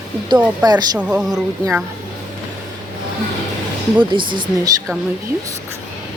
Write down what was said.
До 1 грудня буде зі знижками в Юск.